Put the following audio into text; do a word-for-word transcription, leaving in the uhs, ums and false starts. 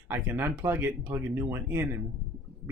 I can unplug it and plug a new one in and